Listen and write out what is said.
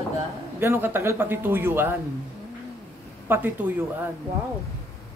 Ganon katagal, pati tuyuan. Pati tuyuan. Wow.